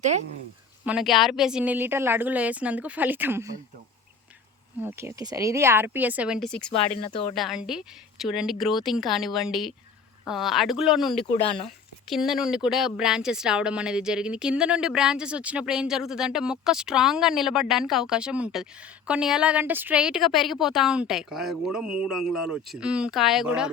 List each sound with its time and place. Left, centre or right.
0.9 s speech: centre
4.8 s speech: centre
6.7 s speech: centre
7.3 s speech: centre